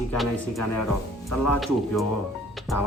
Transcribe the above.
ကမ်းနဲ့ဆေးခန်းနဲ့ကတော့တလားကြိုပြောဒါ။